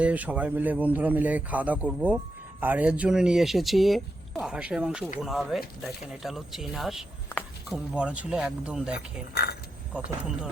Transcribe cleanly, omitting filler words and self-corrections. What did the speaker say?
সবাই মিলে বন্ধুরা মিলে খাওয়া দাওয়া করবো। আর এর জন্য নিয়ে এসেছি হাঁসের মাংস ভুনা হবে। দেখেন এটা হলো চীন হাঁস, খুব বড় ছিল একদম, দেখেন কত সুন্দর।